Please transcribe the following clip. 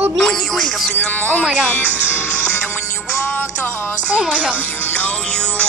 Music. Oh my god. Oh my god.